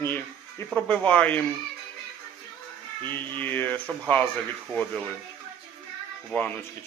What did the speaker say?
І пробиваємо її, щоб гази відходили в баночки.